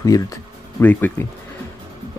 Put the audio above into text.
Cleared really quickly.